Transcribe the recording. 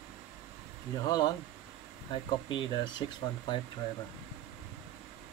Can you hold on? I copy the 615 driver.